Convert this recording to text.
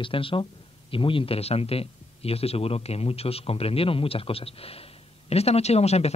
Extenso y muy interesante, y yo estoy seguro que muchos comprendieron muchas cosas. En esta noche vamos a empezar.